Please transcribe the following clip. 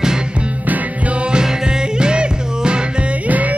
Yodelay, yodelay.